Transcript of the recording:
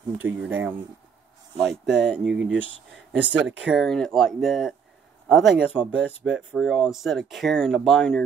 To your damn like that, and you can just, instead of carrying it like that, I think that's my best bet for y'all. Instead of carrying the binder.